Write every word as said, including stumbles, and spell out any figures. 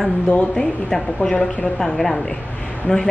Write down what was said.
Grandote y tampoco yo lo quiero tan grande. No es la